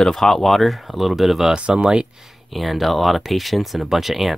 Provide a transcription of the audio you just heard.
Bit of hot water, a little bit of sunlight, and a lot of patience and a bunch of ants.